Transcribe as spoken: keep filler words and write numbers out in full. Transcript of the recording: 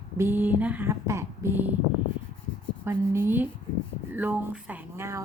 B นะคะ แปะ B วันนี้ ลงแสงเงา